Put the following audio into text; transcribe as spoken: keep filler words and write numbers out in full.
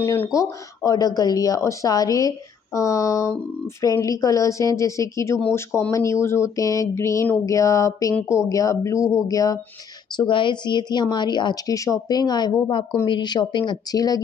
हमने उनको ऑर्डर कर लिया और सारे फ्रेंडली कलर्स हैं, जैसे कि जो most common use होते हैं, ग्रीन हो गया, पिंक हो गया, ब्लू हो गया। सो गाइस, ये थी हमारी आज की shopping. I hope आपको मेरी शॉपिंग अच्छी लगी।